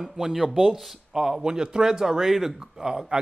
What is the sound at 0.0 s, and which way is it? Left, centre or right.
Speech, centre.